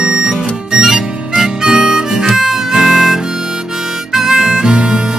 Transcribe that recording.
(no speech)